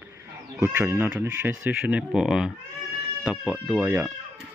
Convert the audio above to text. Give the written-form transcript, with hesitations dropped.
Kuv tso li no rau nej saib xwb seb nej puas tau pom dua yom.